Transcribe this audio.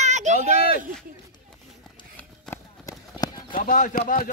जल्दी। शाबाश शाबाश।